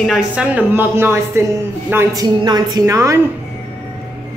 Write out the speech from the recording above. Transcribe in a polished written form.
1907 and modernised in 1999.